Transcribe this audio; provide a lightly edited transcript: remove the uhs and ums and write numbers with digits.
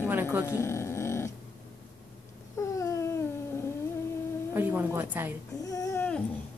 You want a cookie? Or do you want to go outside?